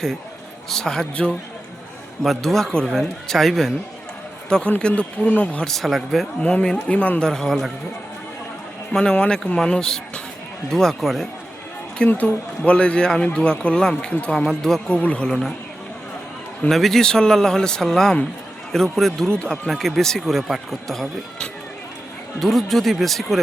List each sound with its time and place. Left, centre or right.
0.7 s speech: centre
2.2 s a man's voice: centre; by 5.6 s left
5.6 s a man's voice: centre
6.4 s speech: centre
7.3 s speech: centre
8.9 s speech: centre
12.0 s speech: left
14.4 s speech: centre
15.3 s a man's voice: centre
16.6 s a man's voice: centre
19.6 s a man's voice: centre
22.4 s a man's voice: centre